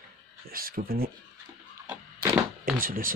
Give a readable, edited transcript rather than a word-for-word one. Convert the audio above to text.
यसको पनि इन्सुलेसन।